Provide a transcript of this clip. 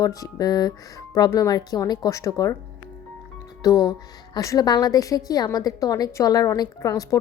Problem আর কি, অনেক কষ্টকর। তো আসলে বাংলাদেশে কি আমাদের তো অনেক চলার অনেক ট্রান্সপোর্ট।